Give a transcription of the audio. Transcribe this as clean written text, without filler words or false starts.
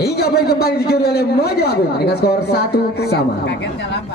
3 poin kembali dicuri oleh Mojoagung dengan skor 1 sama.